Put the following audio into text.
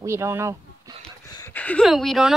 We don't know. We don't know.